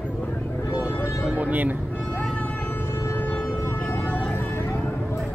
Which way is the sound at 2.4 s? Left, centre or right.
Left.